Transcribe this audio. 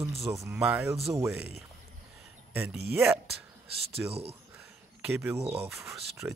Of miles away, and yet still capable of stretching.